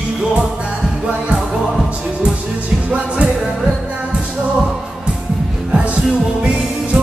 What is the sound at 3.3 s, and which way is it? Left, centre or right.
Music, centre.